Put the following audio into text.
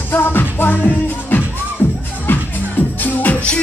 Stop fighting to.